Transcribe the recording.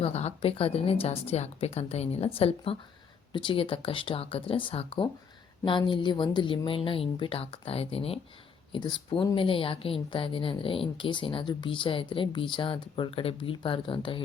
ಇವಾಗ ಹಾಕಬೇಕಾದ್ರೇ ಜಾಸ್ತಿ ಹಾಕಬೇಕಂತ ಏನಿಲ್ಲ, ಸ್ವಲ್ಪ ರುಚಿಗೆ ತಕ್ಕಷ್ಟು ಹಾಕಿದ್ರೆ ಸಾಕು. ನಾನಿಲ್ಲಿ ಒಂದು ಲಿಂಬೆಹಣ್ಣನ್ನ ಹಿಂಡ್ಬಿಟ್ಟು ಹಾಕ್ತಾಯಿದ್ದೀನಿ. ಇದು ಸ್ಪೂನ್ ಮೇಲೆ ಯಾಕೆ ಹಿಂಡ್ತಾ ಇದ್ದೀನಿ ಅಂದರೆ, ಇನ್ ಕೇಸ್ ಏನಾದರೂ ಬೀಜ ಇದ್ದರೆ ಬೀಜ ಅದ್ರ ಒಳಗಡೆ ಬೀಳಬಾರ್ದು ಅಂತ ಹೇಳಿ.